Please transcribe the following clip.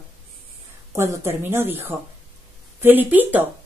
Cuando terminó dijo: Felipito,